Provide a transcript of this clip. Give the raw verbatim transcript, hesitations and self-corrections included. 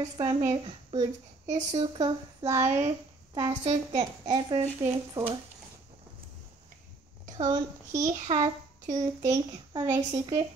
From his boots. His shoe could fly faster than ever before. He had to think of a secret.